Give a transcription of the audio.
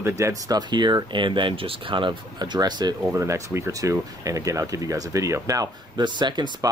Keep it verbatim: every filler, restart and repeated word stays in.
The dead stuff here and then just kind of address it over the next week or two. And again, I'll give you guys a video. Now, the second spot.